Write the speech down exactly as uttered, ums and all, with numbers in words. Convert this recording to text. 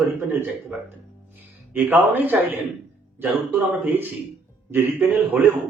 রিপ্যানেল চাইতে পারতেন। এ কারণেই চাইলেন, যার উত্তর আমরা পেয়েছি যে রিপ্যানেল হলেও।